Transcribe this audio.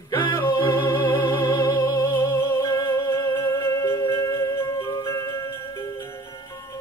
Gallo.